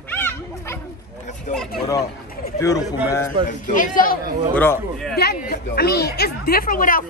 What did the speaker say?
What up? Beautiful, man. What up? I mean, it's different without.